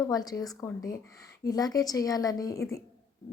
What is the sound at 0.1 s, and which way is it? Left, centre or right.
A woman's voice, centre.